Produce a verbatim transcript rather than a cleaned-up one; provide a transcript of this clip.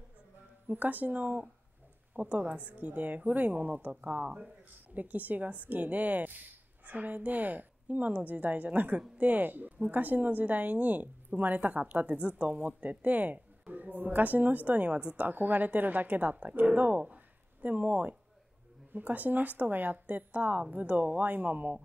昔のことが好きで、古いものとか歴史が好きで、それで今の時代じゃなくって昔の時代に生まれたかったってずっと思ってて、昔の人にはずっと憧れてるだけだったけど、でも昔の人がやってた武道は今も。